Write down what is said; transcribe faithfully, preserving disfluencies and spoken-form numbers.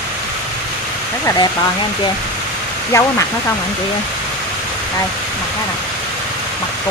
Rất là đẹp bò nha anh chị em. Dấu cái mặt nó không anh chị em. Đây, mặt nó nè. Mặt.